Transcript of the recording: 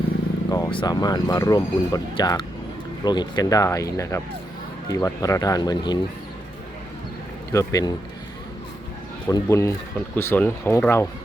ก็สามารถมาร่วมบุญบริจาค โลหิตกันได้นะครับ ที่วัดพระธาตุหมื่นหิน เพื่อเป็น ผลบุญผลกุศลของเรา